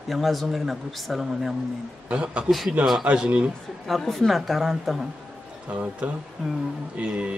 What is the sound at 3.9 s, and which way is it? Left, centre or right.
A woman's voice, centre.